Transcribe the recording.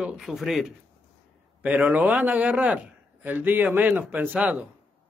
Sufrir, pero lo van a agarrar el día menos pensado.